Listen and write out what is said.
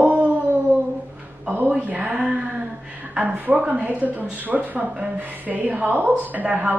Oh ja. Aan de voorkant heeft het een soort van een V-hals. En daar hou